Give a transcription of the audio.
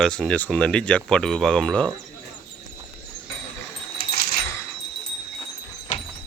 కైవసం చేసుకుందండి జాక్పాట్ విభాగంలో.